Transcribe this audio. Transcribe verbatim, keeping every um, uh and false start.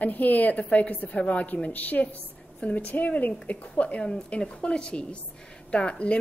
And here the focus of her argument shifts from the material inequalities that limit